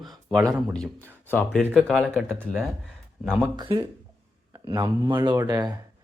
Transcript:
வளர முடியும். ஸோ அப்படி இருக்க காலகட்டத்தில் நமக்கு நம்மளோட